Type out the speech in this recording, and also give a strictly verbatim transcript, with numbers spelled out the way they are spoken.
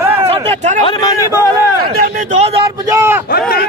साढ़े अठारह। अरे मानी बोल। साढ़े उन्नीस, दो हजार पंजाह।